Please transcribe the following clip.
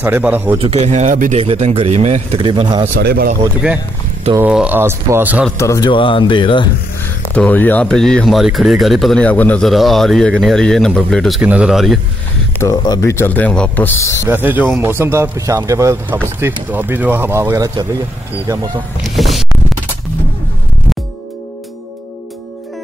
12:30 हो चुके हैं, अभी देख लेते हैं घड़ी में, तकरीबन हाँ 12:30 हो चुके हैं। तो आसपास हर तरफ जो है अंधेरा है। तो यहाँ पे जी हमारी खड़ी है गाड़ी, पता नहीं आपको नज़र आ रही है कि नहीं आ रही है, नंबर प्लेट उसकी नज़र आ रही है। तो अभी चलते हैं वापस। वैसे जो मौसम था शाम के बाद हबस थी, तो अभी जो हवा वगैरह चल रही है, ठीक है मौसम।